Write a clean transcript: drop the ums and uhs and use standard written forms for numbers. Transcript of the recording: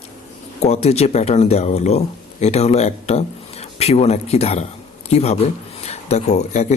কতে যে প্যাটার্ন দেওয়া হলো এটা হলো একটা ফিবোনাক্কি ধারা। কিভাবে দেখো, একের